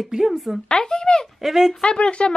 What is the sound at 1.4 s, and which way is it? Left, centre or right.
Speech, centre.